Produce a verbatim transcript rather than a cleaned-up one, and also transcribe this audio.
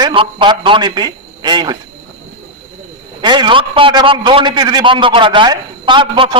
লুটপাট, দুর্নীতি এই হয়েছে। এই লুটপাট এবং দুর্নীতি যদি বন্ধ করা যায়, পাঁচ বছর।